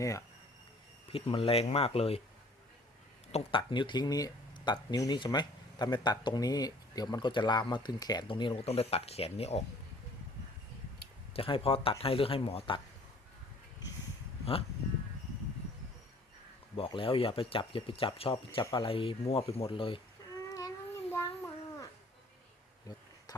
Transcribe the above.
เนี่ย พิษมันแรงมากเลย ต้องตัดนิ้วทิ้งนี้ ตัดนิ้วนี้ใช่ไหมถ้าไม่ตัดตรงนี้ เดี๋ยวมันก็จะลามมาถึงแขนตรงนี้เราก็ต้องได้ตัดแขนนี้ออก จะให้พ่อตัดให้หรือให้หมอตัด ฮะ บอกแล้วอย่าไปจับ อย่าไปจับชอบไปจับอะไรมั่วไปหมดเลย งั้นต้องล้างมือ เดี๋ยว